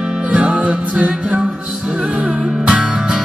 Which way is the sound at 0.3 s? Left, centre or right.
Right.